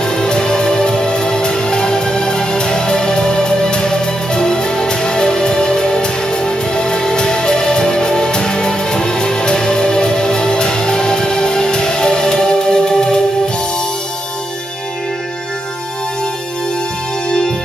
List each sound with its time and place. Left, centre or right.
0.0 s music: centre
17.3 s music: left